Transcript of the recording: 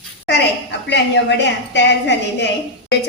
प्रकारे आपल्या या वड्या तयार झालेल्या आहे.